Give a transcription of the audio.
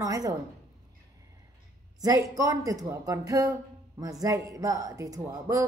Nói rồi, dạy con từ thuở còn thơ mà dạy vợ thì thuở bơ.